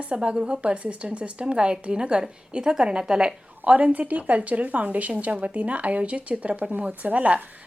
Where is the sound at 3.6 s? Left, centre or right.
Right.